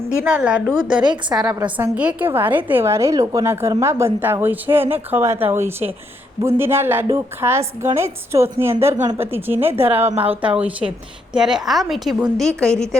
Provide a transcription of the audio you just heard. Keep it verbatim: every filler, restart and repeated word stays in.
બુંદીના લાડુ દરેક સારા પ્રસંગે કે વારે તહેવારે લોકોના ઘરમાં બનતા હોય છે અને ખવાતા હોય છે. બુંદીના લાડુ ખાસ ગણેશ ચોથની અંદર ગણપતિજીને ધરાવવામાં આવતા હોય છે. ત્યારે આ મીઠી બુંદી કઈ રીતે